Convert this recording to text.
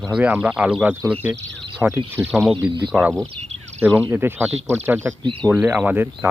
কীভাবে আমরা আলু গাছগুলোকে সঠিক সুষম বৃদ্ধি করাবো এবং এতে সঠিক পরিচর্যা কী করলে আমাদের।